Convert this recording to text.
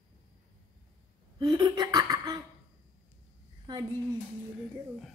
Hadi video.